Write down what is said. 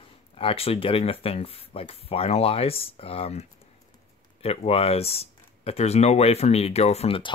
Actually getting the thing like finalized, it was like there's no way for me to go from the